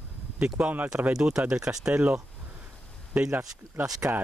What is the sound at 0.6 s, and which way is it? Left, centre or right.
Speech, right.